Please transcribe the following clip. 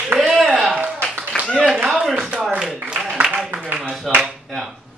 Yeah! Yeah, now we're started. Yeah, now I can hear myself. Yeah.